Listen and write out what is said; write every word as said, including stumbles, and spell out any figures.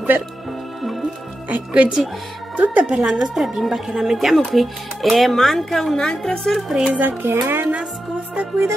Per... Eccoci, tutta per la nostra bimba che la mettiamo qui. E manca un'altra sorpresa che è nascosta qui da